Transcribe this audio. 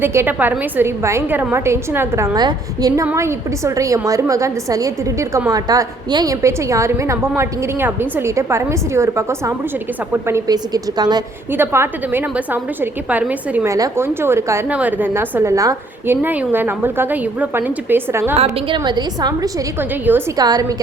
இதை கேட்ட பரமேஸ்வரி பயங்கரமாக டென்ஷன் ஆகுறாங்க. என்னம்மா இப்படி சொல்கிற, என் மருமக அந்த சளியை திருடி இருக்க மாட்டா, ஏன் என் பேச்சை யாருமே நம்ப மாட்டேங்கிறீங்க அப்படின்னு சொல்லிட்டு பரமேஸ்வரி ஒரு பக்கம் சாமுண்டீஸ்வரிக்கு சப்போர்ட் பண்ணி பேசிக்கிட்டு இருக்காங்க. இதை பார்த்ததுமே நம்ம சாமுண்டீஸ்வரிக்கு பரமேஸ்வரி மேலே கொஞ்சம் ஒரு கருணை வருதுன்னு தான் சொல்லலாம். என்ன இவங்க நம்மளுக்காக இவ்வளோ பணிஞ்சு பேசுகிறாங்க அப்படிங்கிற மாதிரி சாமுண்டீஸ்வரி கொஞ்சம் யோசிக்க ஆரம்பிக்கிறாங்க.